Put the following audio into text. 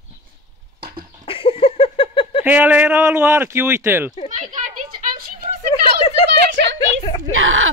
Hei, alea erau al lui Archi, uite-l! My God, deci am și vrut să caut după aia și am zis, na!